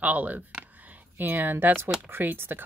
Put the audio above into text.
olive, and that's what creates the